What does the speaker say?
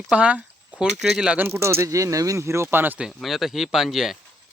पहा, खोडकिड्याची लागण कुठं होते? जे नवीन हिरवं पान असते, म्हणजे आता हे पान जे आहे.